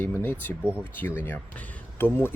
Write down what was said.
Таємниці Боговтілення. Тому.